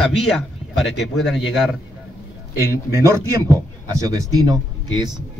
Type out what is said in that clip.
Vía para que puedan llegar en menor tiempo a su destino, que es.